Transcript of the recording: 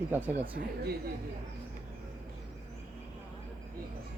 কাছাকাছি।